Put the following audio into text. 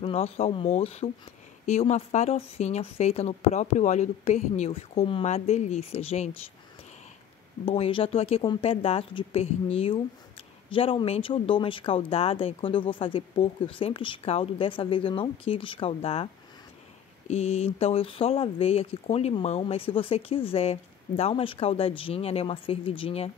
Para o nosso almoço e uma farofinha feita no próprio óleo do pernil. Ficou uma delícia, gente. Bom, eu já tô aqui com um pedaço de pernil. Geralmente eu dou uma escaldada e quando eu vou fazer porco eu sempre escaldo. Dessa vez eu não quis escaldar. E então eu só lavei aqui com limão, mas se você quiser dar uma escaldadinha, né, uma fervidinha,